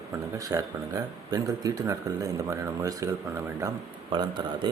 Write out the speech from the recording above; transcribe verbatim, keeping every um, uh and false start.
பண்ணுங்கள், ஷேர் பண்ணுங்கள். பெண்கள் தீட்டு நாட்களில் இந்த மாதிரியான முயற்சிகள் பண்ண வேண்டாம், பலன் தராது.